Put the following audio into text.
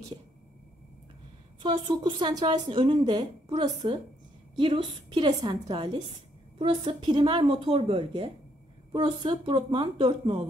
2. Sonra sulcus centralis'in önünde burası gyrus precentralis. Burası primer motor bölge. Burası Brodmann 4 nolu.